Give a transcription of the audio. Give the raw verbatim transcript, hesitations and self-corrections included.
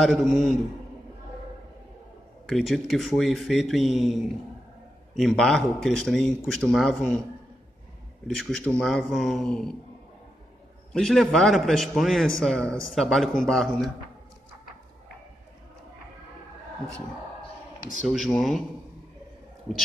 Do mundo. Acredito que foi feito em, em barro, que eles também costumavam, eles costumavam, eles levaram para a Espanha essa, esse trabalho com barro, né? Aqui. O seu João.